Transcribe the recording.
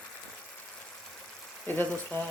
Edi, do'stlar.